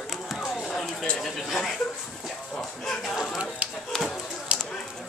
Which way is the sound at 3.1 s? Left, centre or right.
Centre.